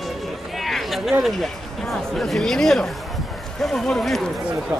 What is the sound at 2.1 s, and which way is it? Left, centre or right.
Speech, centre.